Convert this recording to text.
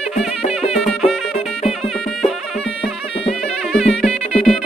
(no speech)